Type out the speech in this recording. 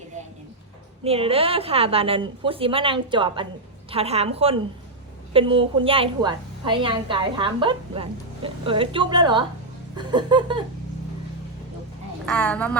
นี่เด้อค่ะบานั้นผู้สีมานั่งจอบอันถ้าถามคน เป็นหมูคุณยายถวดพยางกายถามเบิดบันเออจุ๊บแล้วเหรอ มา